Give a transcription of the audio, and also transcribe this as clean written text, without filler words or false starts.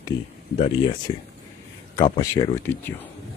দাঁড়িয়ে আছে কাপাসিয়ার ঐতিহ্য।